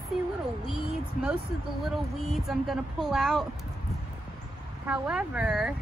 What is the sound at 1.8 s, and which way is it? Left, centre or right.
Speech, centre.